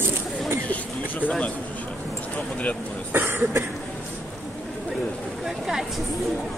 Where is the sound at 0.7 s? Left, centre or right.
Left.